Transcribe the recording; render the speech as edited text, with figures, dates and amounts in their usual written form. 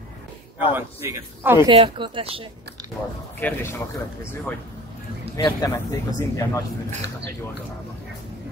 Jó van, vége. Oké, akkor tessék. A kérdésem a következő, hogy miért temették az indián nagyfőnököt a hegy oldalába?